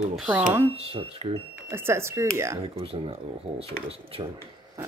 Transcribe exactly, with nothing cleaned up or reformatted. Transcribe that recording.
Little prong. Set, set screw. A set screw, yeah. And it goes in that little hole so it doesn't turn.